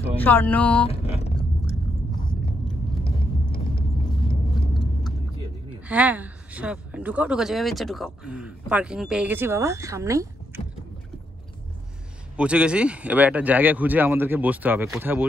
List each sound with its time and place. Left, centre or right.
0.2 s speech: centre
0.8 s vehicle: centre
5.9 s speech: centre
12.4 s speech: centre